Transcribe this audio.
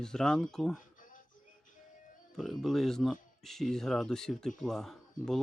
Зранку приблизно 6 градусів тепла було.